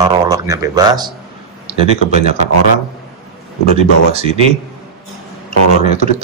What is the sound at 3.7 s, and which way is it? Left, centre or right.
Speech, right.